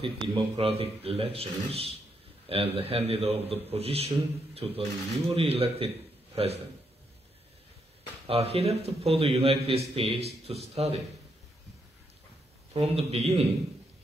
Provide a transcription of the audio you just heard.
Democratic elections and handed over the position to the newly elected president. He left for the United States to study. From the beginning,